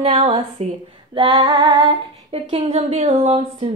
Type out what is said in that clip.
Now I see that your kingdom belongs to